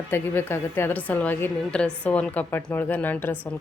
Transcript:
ತೆಗಿಬೇಕಾಗುತ್ತೆ. ಅದ್ರ ಸಲುವಾಗಿ ನಿನ್ನ ಡ್ರೆಸ್ಸು ಒಂದು ಕಪಾಟ್ನೊಳಗೆ, ನನ್ನ ಡ್ರೆಸ್ ಒಂದು.